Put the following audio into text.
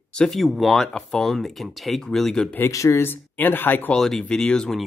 So if you want a phone that can take really good pictures and high quality videos when you